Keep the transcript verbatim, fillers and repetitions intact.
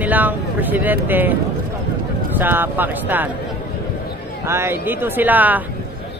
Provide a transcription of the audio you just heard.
Nilang presidente sa Pakistan. Ay dito sila.